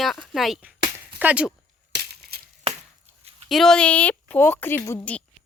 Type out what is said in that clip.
ನಾಯಿ ಕಜು ಇರೋದೇ ಪೋಖ್ರಿ ಬುದ್ಧಿ.